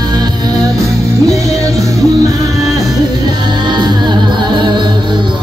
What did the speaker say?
It's my life.